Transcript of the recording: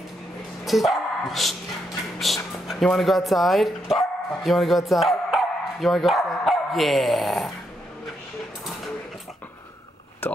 You want to go outside? You want to go outside? You want to go outside? Yeah.